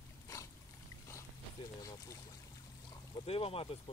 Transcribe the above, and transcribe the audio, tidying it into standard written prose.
Ateina jie aną pusę. Va tai va matos.